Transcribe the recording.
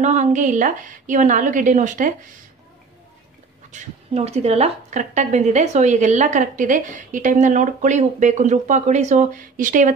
ಹಾಗೆ ಇಲ್ಲ. ಇವನ್ ಆಲೂಗೆಡ್ಡೆನೂ ಅಷ್ಟೇ, ನೋಡ್ತಿದ್ದೀರಲ್ಲ, ಕರೆಕ್ಟಾಗಿ ಬೆಂದಿದೆ. ಸೊ ಈಗೆಲ್ಲ ಕರೆಕ್ಟ್ ಇದೆ. ಈ ಟೈಮ್ನಲ್ಲಿ ನೋಡ್ಕೊಳ್ಳಿ, ಉಪ್ಪು ಬೇಕು ಅಂದ್ರೆ ಉಪ್ಪು ಹಾಕೊಳ್ಳಿ. ಸೊ ಇಷ್ಟೇ ಇವತ್ತು.